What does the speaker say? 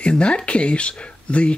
In that case, the